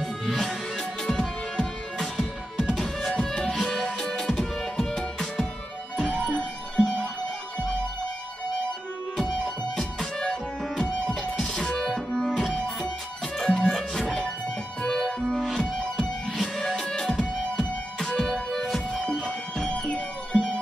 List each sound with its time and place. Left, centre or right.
0.0 s music: centre
6.8 s music: centre
9.2 s music: centre
11.3 s music: centre
19.2 s music: centre